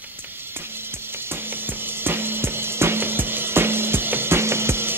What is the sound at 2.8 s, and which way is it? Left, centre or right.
Music, right.